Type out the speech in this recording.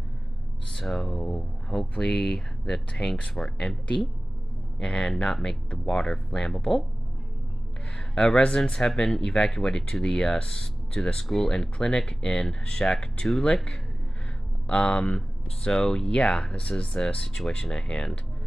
So hopefully the tanks were empty and not make the water flammable. Residents have been evacuated to the school and clinic in Shaktoolik. So yeah, this is the situation at hand.